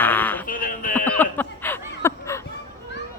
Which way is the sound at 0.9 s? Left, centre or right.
Centre.